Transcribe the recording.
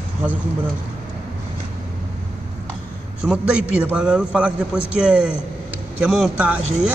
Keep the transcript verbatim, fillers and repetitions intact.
Rosa com branco. Filma tudo aí, Pina, pra galera não falar que depois que é, que é montagem.